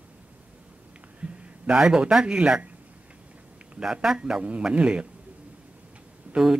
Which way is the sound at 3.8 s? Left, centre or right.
Centre.